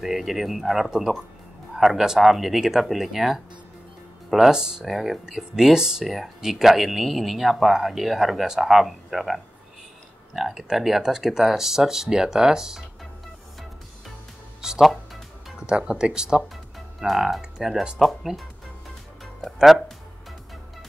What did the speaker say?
Ya, jadi alert untuk harga saham. Jadi kita pilihnya plus ya, if this ya, jika ini, ininya apa aja, harga saham misalkan. Nah, kita di atas, kita search di atas stock, kita ketik stock. Nah, kita ada stock nih, kita tap.